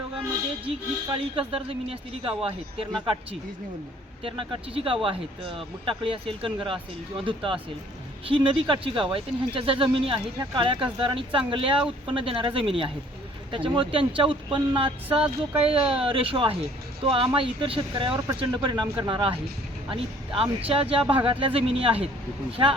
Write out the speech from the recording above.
आयोगामध्ये जी ही काळी कसदार जमिनी असलेली गावं आहेत तेरणाकाठची जी गावं आहेत, मग टाकळी असेल, कनगरा असेल किंवा धुत्ता असेल, ही नदीकाठची गावं आहेत आणि ह्यांच्या ज्या जमिनी आहेत ह्या काळ्या कसदार आणि चांगल्या उत्पन्न देणाऱ्या जमिनी आहेत. त्याच्यामुळे त्यांच्या उत्पन्नाचा जो काही रेशो आहे तो आम्हा इतर शेतकऱ्यावर प्रचंड परिणाम करणारा आहे. आणि आमच्या ज्या भागातल्या जमिनी आहेत ह्या.